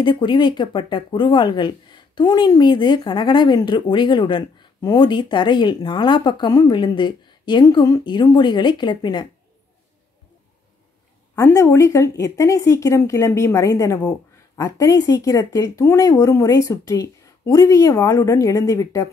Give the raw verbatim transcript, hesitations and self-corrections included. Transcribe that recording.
மீது குறிவைக்கப்பட்ட குறுவாள்கள் தூணின் மீது கனகனவென்று ஒலிகளுடன் மோதி தரையில் நாலா பக்கமும் விழுந்து எங்கும் இரும்பொலிகளை கிளப்பின. அந்த ஒலிகள் எத்தனை சீக்கிரம் கிளம்பி மறைந்தனவோ அத்தனை சீக்கிரத்தில் தூணை ஒரு முறை சுற்றி உருவிய வாளுடன் எழுந்துவிட்ட.